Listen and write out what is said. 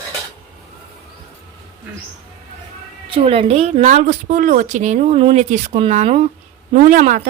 చూడండి, 4 స్పూన్లు వచ్చి నేను నూనె తీసుకున్నాను. నూనె మాత్రం.